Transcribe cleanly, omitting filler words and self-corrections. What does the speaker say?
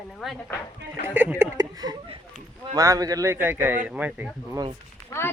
मामीकडे लय काय काय आहे माहिती आहे का? मग.